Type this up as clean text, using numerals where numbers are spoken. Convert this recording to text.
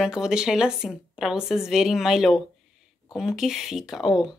Branca, eu vou deixar ele assim, pra vocês verem melhor como que fica, ó.